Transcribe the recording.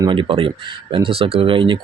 വേണ്ടി പറയും. മെൻസസൊക്കെ കഴിഞ്ഞ്.